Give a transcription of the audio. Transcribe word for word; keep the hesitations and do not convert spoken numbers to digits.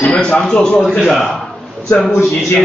你们常做错是这个正负极接。